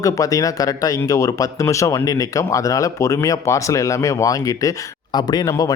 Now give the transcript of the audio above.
பார்த்தீங்கன்னா கரெக்டாக இங்கே ஒரு 10 நிமிஷம் வண்டி நிற்கும். அதனால் பொறுமையாக பார்சல் எல்லாமே வாங்கிட்டு அப்படியே நம்ம.